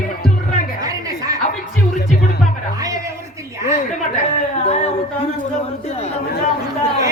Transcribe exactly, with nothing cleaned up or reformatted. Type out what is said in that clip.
விட்டு விடுறாங்க. வேற என்ன சார்? அவிச்சு உரிச்சு கொடுப்பாங்கடா. ஆயவே உறுத்து இல்லையா? விட மாட்டேன். ஆயா விட்டானா, இந்த விட்டு, மச்சான் விட்டா.